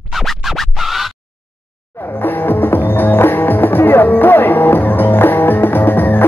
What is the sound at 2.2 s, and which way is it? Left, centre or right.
Music, left.